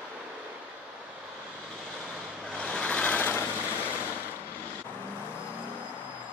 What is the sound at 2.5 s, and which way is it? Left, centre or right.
Vehicle, centre.